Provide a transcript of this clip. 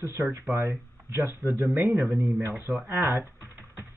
To search by just the domain of an email. So at.